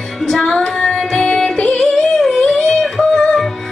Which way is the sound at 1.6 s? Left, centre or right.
Centre.